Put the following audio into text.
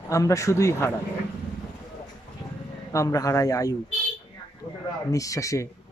আমরা শুধুই হারাই, আমরা হারাই আয়ু, নিঃশ্বাসে।